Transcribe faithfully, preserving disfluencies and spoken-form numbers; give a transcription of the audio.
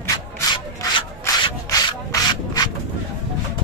(no speech)